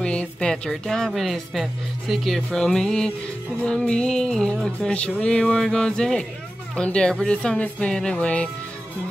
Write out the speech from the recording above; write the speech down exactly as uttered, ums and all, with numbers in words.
Is better, diamond is better. Take it from me, to me. I can show you work all day. On there for the sun is fade away.